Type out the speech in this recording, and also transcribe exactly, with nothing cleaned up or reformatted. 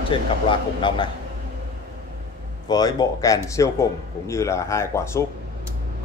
Trên cặp loa khủng long này với bộ kèn siêu khủng cũng như là hai quả súp.